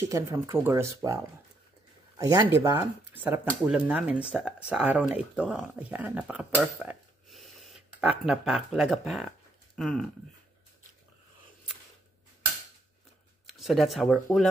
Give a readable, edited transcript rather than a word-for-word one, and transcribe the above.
Chicken from Kroger as well. Ayan, di ba? Sarap ng ulam namin sa araw na ito. Ayan, napaka-perfect. Pack na pack, laga pack. So that's our ulam.